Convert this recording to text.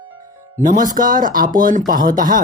नमस्कार, आपण पाहत आहात.